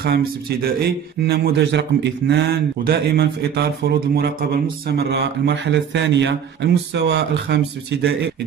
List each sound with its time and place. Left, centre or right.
0.0 s a man's voice: right